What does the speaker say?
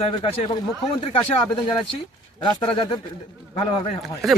সাহেবের কাছে এবং মুখ্যমন্ত্রীর কাছে আবেদন জানাচ্ছি রাস্তাটা যাতে ভালোভাবে হয়।